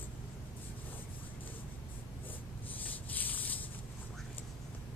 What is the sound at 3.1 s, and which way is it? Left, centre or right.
Sanding, left.